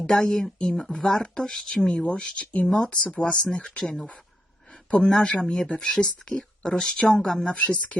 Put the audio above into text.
Daję im wartość, miłość i moc własnych czynów. Pomnażam je we wszystkich, rozciągam na wszystkie.